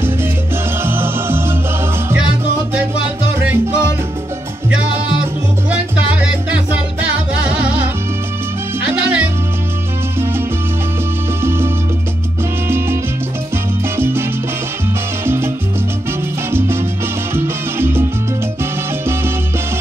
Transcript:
Ya no te guardo rencor, ya tu cuenta está saldada. Ándale.